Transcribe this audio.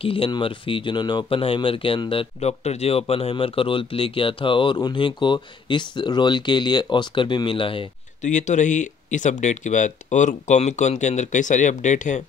Cillian Murphy, जिन्होंने Oppenheimer के अंदर डॉक्टर जे ओपेनहाइमर का रोल प्ले किया था और उन्हीं को इस रोल के लिए ऑस्कर भी मिला है। तो ये तो रही इस अपडेट की बात। और कॉमिक कॉन के अंदर कई सारे अपडेट हैं।